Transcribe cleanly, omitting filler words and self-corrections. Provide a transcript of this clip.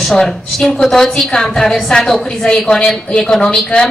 Ușor. Știm cu toții că am traversat o criză economică.